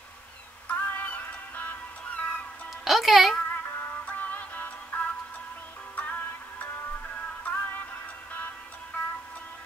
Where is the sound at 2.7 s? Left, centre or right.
Centre.